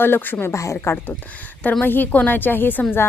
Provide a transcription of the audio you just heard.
अलक्ष्मी बाहेर काढतो. तर मग ही कोणाच्याही समजा.